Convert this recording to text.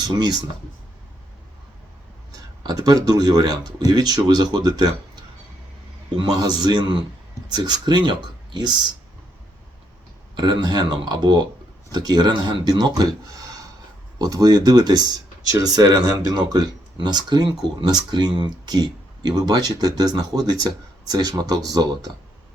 Сумісна. А тепер другий варіант. Уявіть, що ви заходите у магазин цих скриньок із рентгеном або такий рентген-бінокль. От ви дивитесь через цей рентген-бінокль на скриньку, на скриньки, і ви бачите, де знаходиться цей шматок золота.